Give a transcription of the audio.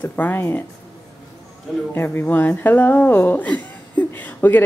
Bryant. Hello. Everyone. Hello. We'll get